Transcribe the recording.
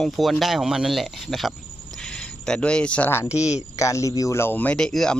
งพรวนได้ของมันนั่นแหละนะครับ แต่ด้วยสถานที่การรีวิวเราไม่ได้เอื้ออำ